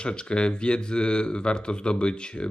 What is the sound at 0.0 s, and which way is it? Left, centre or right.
Speech, left.